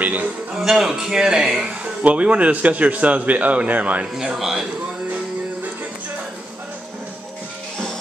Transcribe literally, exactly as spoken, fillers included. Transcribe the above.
Meeting. No kidding. Well, we want to discuss your son's be- oh, never mind. Never mind.